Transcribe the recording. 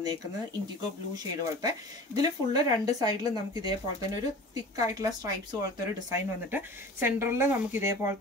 വന്നേക്കുന്നത്. IndiGo blue shade പോലത്തെ. ഇതിൽ ഫുള്ള് രണ്ട് സൈഡിൽ നമുക്ക് ഇതേപോലെ തന്നെ ഒരു തിക്കായിട്ടുള്ള സ്ട്രൈപ്സ് പോലത്തെ ഒരു ഡിസൈൻ വന്നിട്ട് സെന്ററിൽ നമുക്ക് ഇതേപോലെ.